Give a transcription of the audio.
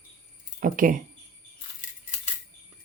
Okay.